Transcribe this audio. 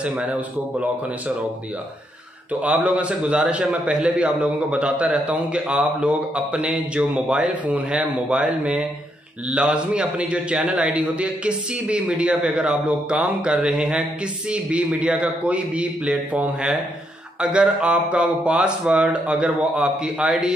से मैंने उसको ब्लॉक होने से रोक दिया। तो आप लोगों से गुजारिश है, मैं पहले भी आप लोगों को बताता रहता हूं कि आप लोग अपने जो मोबाइल फ़ोन है, मोबाइल में लाजमी अपनी जो चैनल आईडी होती है, किसी भी मीडिया पे अगर आप लोग काम कर रहे हैं, किसी भी मीडिया का कोई भी प्लेटफॉर्म है, अगर आपका वो पासवर्ड, अगर वो आपकी आईडी।